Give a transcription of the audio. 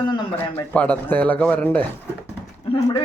ഒന്നും പറയാൻ പറ്റില്ല. പടത്തേലൊക്കെ വരണ്ടേ? നമ്മുടെ.